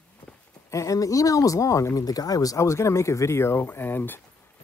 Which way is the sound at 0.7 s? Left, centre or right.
Left.